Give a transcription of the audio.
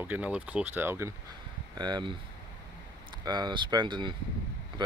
Elgin. I live close to Elgin. Spending about